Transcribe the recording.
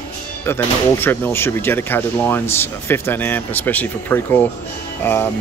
Then all treadmills should be dedicated lines, 15 amp, especially for Precor.